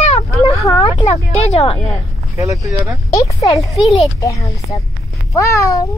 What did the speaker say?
अपना हाथ लगते जाना है। क्या लगते जा रहा है? एक सेल्फी लेते हैं हम सब। वाह।